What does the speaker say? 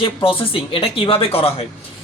যে প্রসেসিং, এটা কিভাবে করা হয়।